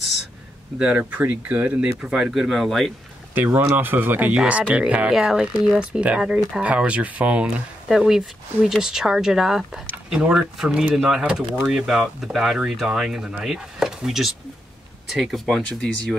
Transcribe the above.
That are pretty good, and they provide a good amount of light. They run off of like a USB pack. Yeah, like a USB battery pack. Powers your phone. That we just charge it up. In order for me to not have to worry about the battery dying in the night, we just take a bunch of these